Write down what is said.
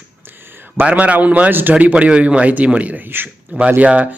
12મા રાઉન્ડમાં જ ઢળી પડ્યો એવી માહિતી મળી રહી છે. વાલિયા.